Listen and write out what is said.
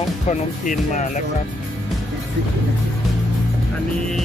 ขนมจีนมาแล้วครับ อันนี้